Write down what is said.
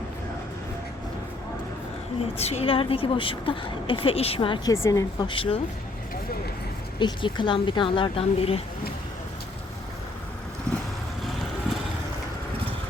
Evet, şu ilerideki boşlukta Efe İş Merkezi'nin boşluğu. İlk yıkılan binalardan biri.